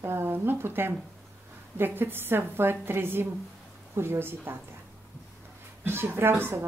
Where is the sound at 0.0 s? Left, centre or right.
Right.